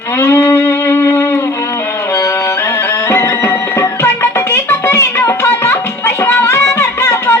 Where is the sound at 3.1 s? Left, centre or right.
Left.